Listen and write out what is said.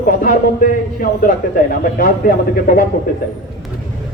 কথার মধ্যে সীমাবদ্ধ রাখতে চাই না, আমরা কাজ দিয়ে আমাদেরকে প্রমাণ করতে চাই।